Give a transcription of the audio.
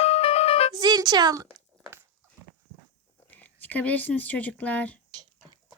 Zil çal. Çıkabilirsiniz çocuklar.